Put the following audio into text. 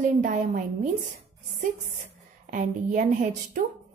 Diamine means 6 and NH2.